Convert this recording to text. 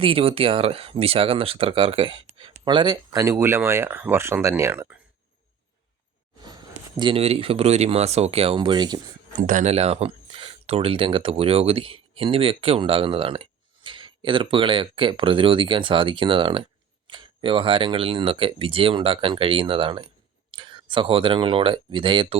26 വിശാഖ നക്ഷത്രക്കാർക്ക് വളരെ അനുകൂലമായ വർഷം തന്നെയാണ്. ജനുവരി ഫെബ്രുവരി മാസമൊക്കെ ആകുമ്പോഴേക്കും ധനലാഭം, തൊഴിൽ രംഗത്ത് പുരോഗതി എന്നിവയൊക്കെ ഉണ്ടാകുന്നതാണ്. എതിർപ്പുകളെയൊക്കെ പ്രതിരോധിക്കാൻ സാധിക്കുന്നതാണ്. വ്യവഹാരങ്ങളിൽ നിന്നൊക്കെ വിജയമുണ്ടാക്കാൻ കഴിയുന്നതാണ്. സഹോദരങ്ങളോട് വിധേയത്വവും.